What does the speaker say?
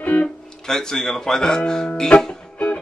Okay, so you're going to play that E.